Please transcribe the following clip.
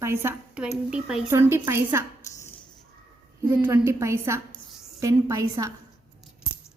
పైసా. 20 పైసా. 20 పైసా. ఇది 20 పైసా, 10 పైసా.